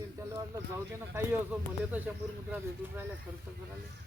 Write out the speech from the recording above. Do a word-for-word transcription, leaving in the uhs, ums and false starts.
त्याला वाटलं जाऊ दे ना, काही असो, मले तर शंभर मुद्रा भेटून राहिल्या खर्च करायला.